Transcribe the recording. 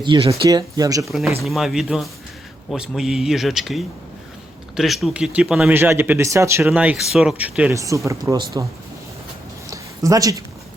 Їжаки, я вже про них знімав відео. Ось мої їжачки. Три штуки, типу на міжрядді 50, ширина їх 44, супер просто. Значить,